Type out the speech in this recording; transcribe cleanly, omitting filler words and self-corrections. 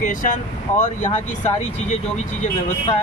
Location और यहाँ की सारी चीज़ें, जो भी चीज़ें व्यवस्था है।